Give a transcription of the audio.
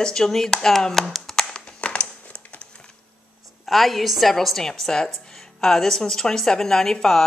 You'll need, I use several stamp sets. This one's $27.95.